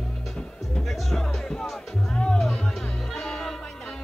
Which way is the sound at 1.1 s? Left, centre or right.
Centre.